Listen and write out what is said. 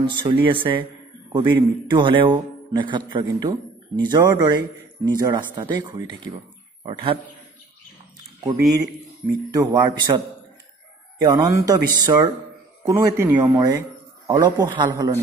চলি আছে। কবিৰ মৃত্যু হ'লেও নক্ষত্ৰ কিন্তু নিজৰ দৰেই নিজৰ ৰাস্তাতে ঘূৰি থাকিব। অৰ্থাৎ কবিৰ মৃত্যু হোৱাৰ পিছত এই অনন্ত বিশ্বৰ কোনো এটি নিয়মৰে অলপো সাল সলনি।